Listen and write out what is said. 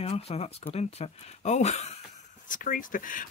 So that's good, isn't it? Oh, it's creased it.